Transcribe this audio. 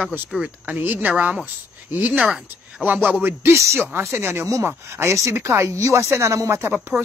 Spirit and he ignoramus. He ignorant. I want boy will diss you and send you on your mama. And you see, because you are sending on a mama type of person.